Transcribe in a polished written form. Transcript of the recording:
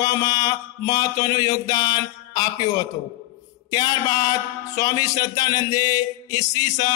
કરવામાં મહત્વનું યોગદાન આપ્યું હતું. ત્યારબાદ સ્વામી શ્રદ્ધાનંદે ઈસવીસન